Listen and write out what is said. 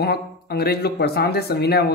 बहुत अंग्रेज लोग परेशान थे, सविनय।